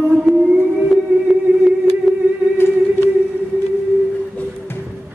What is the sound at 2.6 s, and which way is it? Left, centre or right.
Music, left.